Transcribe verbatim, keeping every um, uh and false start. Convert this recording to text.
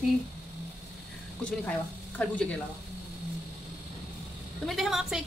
कुछ भी नहीं खाया हुआ खरबूजे के अलावा। तो मिलते हैं हम आपसे।